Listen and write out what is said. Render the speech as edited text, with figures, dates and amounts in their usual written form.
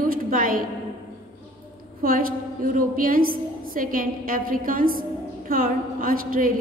By first Europeans, second Africans, third Australians.